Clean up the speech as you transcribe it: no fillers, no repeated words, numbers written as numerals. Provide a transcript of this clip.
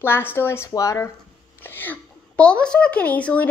Blastoise Water. Bulbasaur can easily